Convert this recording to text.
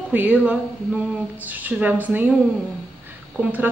Tranquila, não tivemos nenhum.